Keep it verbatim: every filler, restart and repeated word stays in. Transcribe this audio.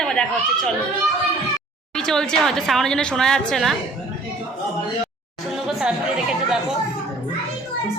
আবার দেখা হচ্ছে, চলো। কি চলছে হয়তো সাউন্ডের জন্য শোনা যাচ্ছে না। সুন্দর করে সালাদ করে রেখেছে দেখো।